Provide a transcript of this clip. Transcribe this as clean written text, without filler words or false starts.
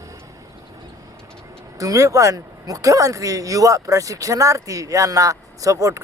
तुम्ही पण मुख्यमंत्री युवा प्रशिक्षणार्थी यांना सपोर्ट.